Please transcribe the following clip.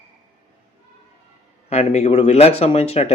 And మీకు ఇప్పుడు విల్లాకి సంబంధించిన.